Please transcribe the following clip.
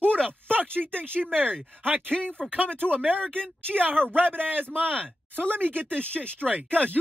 Who the fuck she thinks she married? Hakeem from Coming to American? She out her rabbit ass mind. So let me get this shit straight, cause you